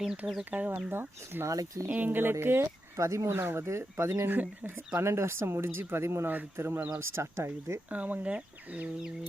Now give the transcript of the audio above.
அப்படின்றதுக்காக வந்தோம். நாளைக்கு எங்களுக்கு 13வது 12 வருஷம் முடிஞ்சு 13வது திருமண நாள் ஸ்டார்ட் ஆகுது. ஆமாங்க.